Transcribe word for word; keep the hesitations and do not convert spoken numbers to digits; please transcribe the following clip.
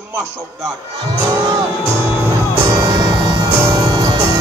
Mash up that.